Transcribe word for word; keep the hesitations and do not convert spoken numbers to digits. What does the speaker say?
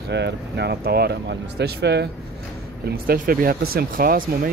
خير. هنا الطوارئ مال المستشفى. المستشفى بها قسم خاص مميز.